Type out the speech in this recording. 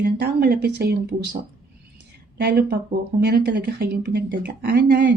Ng taong malapit sa iyong puso. Lalo pa po kung meron talaga kayong pinagdadaanan.